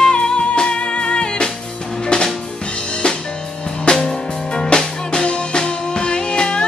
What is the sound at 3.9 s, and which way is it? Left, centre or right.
Music, left.